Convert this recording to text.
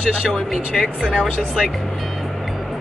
Just showing me chicks, and I was just like,